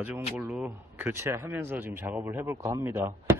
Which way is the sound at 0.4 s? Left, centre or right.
Centre.